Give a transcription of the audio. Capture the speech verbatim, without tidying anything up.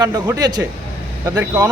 ঘটিয়েছে তাদেরকে।